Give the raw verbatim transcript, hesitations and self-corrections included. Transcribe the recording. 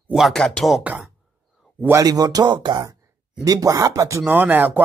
Wakatoka. Walivyotoka ndipo hapa tunaona ya kwamba.